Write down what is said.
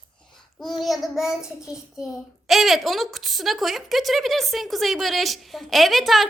Bunu ya da ben çekişti. Evet, onu kutusuna koyup götürebilirsin Kuzey Barış. Evet.